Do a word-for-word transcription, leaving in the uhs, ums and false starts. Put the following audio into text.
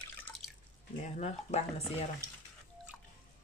Neex na, baax na ci yaram.